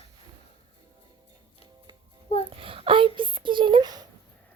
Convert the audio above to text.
Var. Ay biz girelim.